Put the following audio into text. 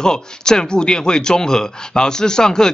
候正负电会中和。老师上课。